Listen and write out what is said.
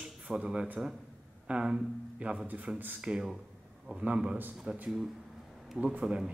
For the letter, and you have a different scale of numbers that you look for them.